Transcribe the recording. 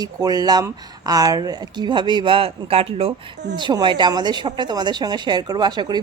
করলাম আর কিভাবেই বা কাটলো সময়টা আমাদের, সবটা তোমাদের সঙ্গে শেয়ার করবো। আশা করি।